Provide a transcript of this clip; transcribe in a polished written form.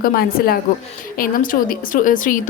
മനസ്സിലാകൂ എന്നും ശ്രീതു.